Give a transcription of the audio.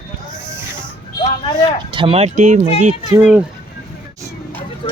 Tomato ಮುಗೀತು.